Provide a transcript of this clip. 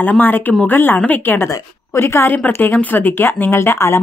അലമാരയ്ക്ക് മുകളിലാണ് വെക്കേണ്ടത്. ഒരു കാര്യം പ്രത്യേകം ശ്രദ്ധിക്കുക, നിങ്ങളുടെ